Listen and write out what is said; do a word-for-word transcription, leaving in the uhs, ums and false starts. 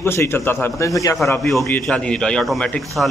सही चलता था, पता नहीं इसमें क्या ख़राबी होगी, ये चल ही नहीं रहा। ये ऑटोमेटिक था।